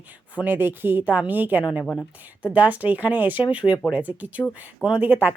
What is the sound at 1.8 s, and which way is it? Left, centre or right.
Speech, left.